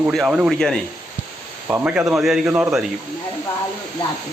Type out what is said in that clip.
അവന് കുടിക്കാനേ. അപ്പം അമ്മയ്ക്കത് മതിയായിരിക്കുന്നോർത്തായിരിക്കും. അന്നേരം പാല് ഇതാക്കി.